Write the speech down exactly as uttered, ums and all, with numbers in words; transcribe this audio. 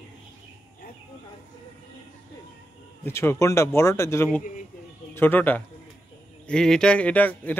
কোনটা বড়টা, যেটা ছোটটা? এই এটা এটা এটা।